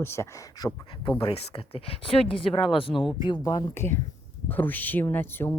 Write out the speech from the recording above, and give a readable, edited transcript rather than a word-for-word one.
Щоб побризкати. Сьогодні зібрала знову півбанки хрущів на цьому.